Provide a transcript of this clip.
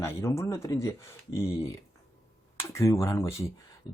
이런 분들이 이제 이 교육을 하는 것이.